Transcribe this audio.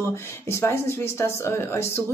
Ich weiß nicht, wie ich das euch so